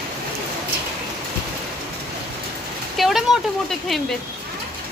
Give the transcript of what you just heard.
केवढे मोठे मोठे थेंब आहेत.